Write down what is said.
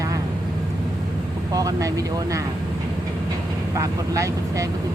จ้า พบกันใหม่วิดีโอหน้า ฝากกดไลค์ กดแชร์ กดติด